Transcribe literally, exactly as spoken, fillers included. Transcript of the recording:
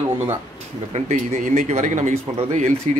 ஒன்று தான். இந்த ஃப்ரண்ட்டு இது இன்னைக்கு வரைக்கும் நம்ம யூஸ் பண்ணுறது எல்சிடி.